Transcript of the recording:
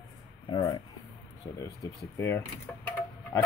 All right, so there's Dipstik there. I